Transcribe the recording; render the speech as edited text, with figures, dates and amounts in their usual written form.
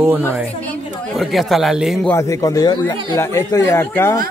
Uno es. Porque hasta la lengua, así, cuando yo, esto de acá.